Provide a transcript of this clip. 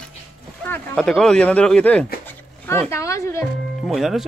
Ha teko lo día nde ro'yete. Hatãva chure. Moĩna.